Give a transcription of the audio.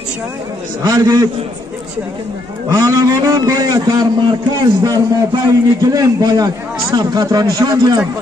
Сардид. Паҳлавонон бояд дар марказ, дар мобайни гилем бояд сабқатро нишон диҳанд.